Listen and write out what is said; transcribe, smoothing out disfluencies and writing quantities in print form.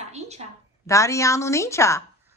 Ի՞նչ է։ Դարի անունը ի՞նչ է։